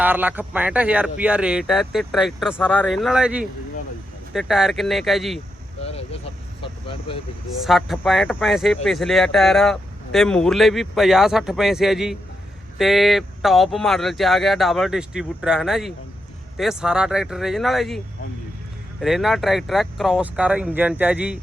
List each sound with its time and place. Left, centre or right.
0.0 s speech: centre
5.8 s a sound: left
6.6 s vehicle: centre
7.6 s speech: centre